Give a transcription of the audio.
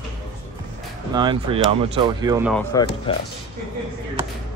9 for Yamato, heal, no effect, pass.